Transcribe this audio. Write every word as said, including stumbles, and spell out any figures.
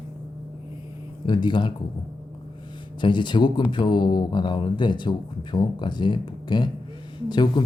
이건 네가 할 거고. 자, 이제 제곱근표가 나오는데 제곱근표까지 볼게. 제곱근.